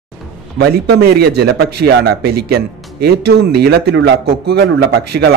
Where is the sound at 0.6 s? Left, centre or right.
Right.